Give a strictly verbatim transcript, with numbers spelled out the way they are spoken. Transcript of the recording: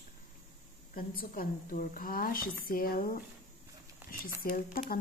Kan chaw kan tur kha hrisel hrisel taka.